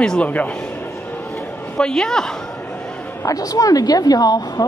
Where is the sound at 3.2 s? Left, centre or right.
Left.